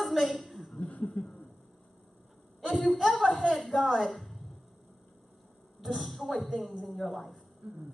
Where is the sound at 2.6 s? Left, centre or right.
Centre.